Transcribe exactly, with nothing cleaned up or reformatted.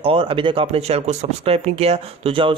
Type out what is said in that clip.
और अभी तक आपने चैनल को सब्सक्राइब नहीं किया तो जाओ।